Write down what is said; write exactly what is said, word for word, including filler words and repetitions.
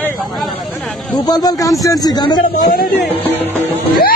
Bhupalpally constituency.